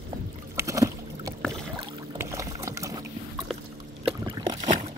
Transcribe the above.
(no speech)